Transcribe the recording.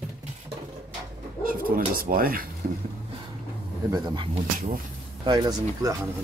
شفتوا أنا صباعي؟ ابعد يا محمود شوف، هاي لازم نطلعها.